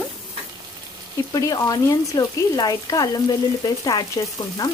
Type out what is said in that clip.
ఇప్పుడు ఈ ఆనియన్స్లోకి లైట్గా అల్లం వెల్లుల్లి పేస్ట్ యాడ్ చేసుకుంటున్నాం.